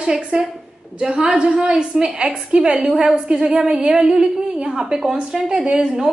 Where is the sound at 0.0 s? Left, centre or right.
Centre.